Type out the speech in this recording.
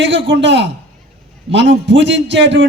చేయకుండా మనం పూజించేటువంటి.